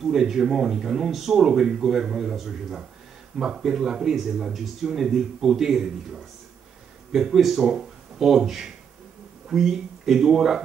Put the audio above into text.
Egemonica non solo per il governo della società, ma per la presa e la gestione del potere di classe. Per questo oggi, qui ed ora,